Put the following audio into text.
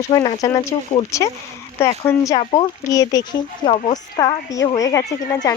সবাই নাচানাচিও করছে। তো এখন যাব, গিয়ে দেখি কি অবস্থা, বিয়ে হয়ে গেছে কিনা জানি।